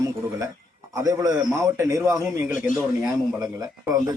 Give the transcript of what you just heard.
கொடுக்கல. அதே போல மாவட்ட நிர்வாகமும் எங்களுக்கு எந்த ஒரு நியாயமும் வழங்கல. வந்து.